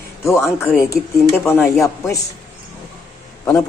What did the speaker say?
Ta Ankara'ya gittiğinde bana yapmış. Bana.